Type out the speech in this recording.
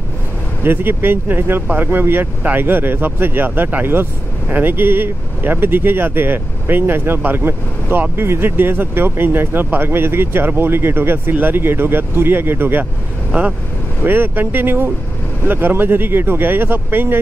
जैसे कि पेंच national park में भैया टाइगर है, सबसे ज़्यादा टाइगर्स यानी कि यहाँ पे दिखे जाते हैं पेंच नेशनल पार्क में। तो आप भी विजिट दे सकते हो पेंच नेशनल पार्क में, जैसे कि चारपावली गेट हो गया, सिल्लारी गेट हो गया, तुरिया गेट हो गया, हाँ वे कंटिन्यू कर्मझरी गेट हो गया, ये सब पेंच।